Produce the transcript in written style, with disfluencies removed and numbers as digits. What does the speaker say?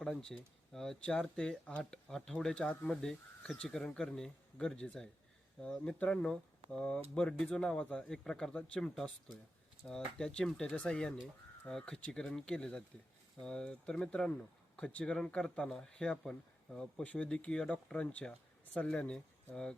बोकडांचे 4 ते 8 आठवड्याच्या आतमध्ये खच्चीकरण करणे गरजेचं आहे. मित्रांनो, बर्डीचो नावाचा एक प्रकारचा चिमटा असतो. त्या चिमट्याच्या साह्याने खच्चीकरण केले जाते. तर मित्रांनो, खच्चीकरण करताना हे आपण पशुवैद्यकीय डॉक्टरांच्या सल्ल्याने.